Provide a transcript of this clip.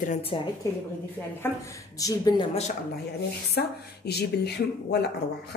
نتاعي كاين اللي بغى يدير فيها اللحم تجي البنه ما شاء الله، يعني الحسه يجيب اللحم ولا أروع.